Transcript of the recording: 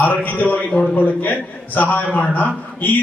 ಆರೋಗ್ಯವಾಗಿ ನೋಡ್ಕೊಳ್ಳಕ್ಕೆ ಸಹಾಯ ಮಾಡೋಣ. ಈ.